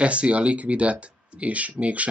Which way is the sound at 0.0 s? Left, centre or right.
Right.